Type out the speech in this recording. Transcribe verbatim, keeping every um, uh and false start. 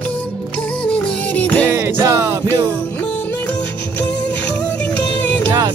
데자뷰. 나.